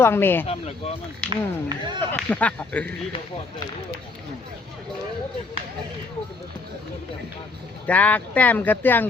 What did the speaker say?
วงนี้ จากแต้มกระเตื้อง